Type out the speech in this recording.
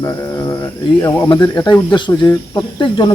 এই আমাদের এটাই উদ্দেশ্য যে প্রত্যেক জন।